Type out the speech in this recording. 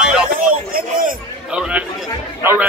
All right. All right.